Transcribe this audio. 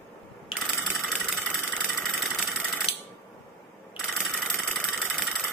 (no speech)